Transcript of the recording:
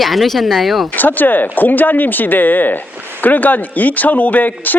않으셨나요? 첫째, 공자님 시대에 그러니까 2570.